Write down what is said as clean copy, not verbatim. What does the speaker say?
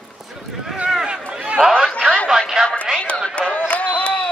Ball is carried by Cameron Haynes of the Colts.